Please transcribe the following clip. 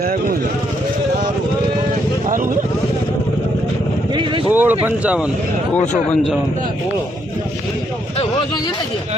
1655, 1655.